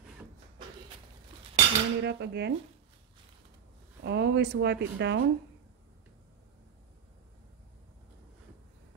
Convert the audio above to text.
Clean it up again. Always wipe it down.